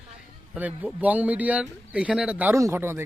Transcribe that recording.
মানে বং মিডিয়ার এইখানে একটা দারুণ ঘটনা।